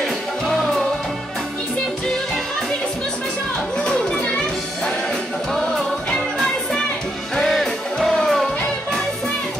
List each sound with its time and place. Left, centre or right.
0.0 s music: centre
3.8 s children playing: centre
6.0 s music: centre